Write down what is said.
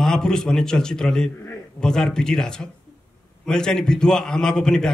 महापुरुष भन्ने चलचित्रले बजार पिटिरहेछ। मैले चाहिँ नि विधवा आमाको पनि।